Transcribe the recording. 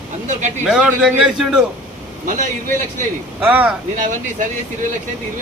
అందరు కట్టి మేవాడు దెంగేసిండు. మళ్ళీ 20 లక్షలు అయినాయి. నేను అవన్నీ సరి చేసి 20 లక్షలు అయితే.